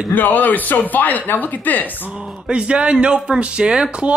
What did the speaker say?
No, that was so violent. Now look at this. Is that a note from Santa Claus?